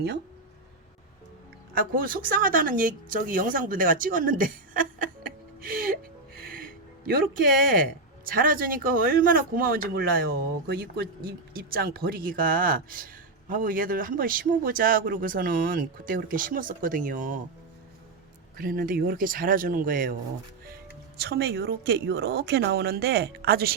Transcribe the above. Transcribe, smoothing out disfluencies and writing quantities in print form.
아, 그 속상하다는 저기 영상도 내가 찍었는데 요렇게 자라주니까 얼마나 고마운지 몰라요. 그 입장 버리기가, 아우 얘들 한번 심어보자 그러고서는 그때 그렇게 심었었거든요. 그랬는데 요렇게 자라주는 거예요. 처음에 요렇게 나오는데 아주.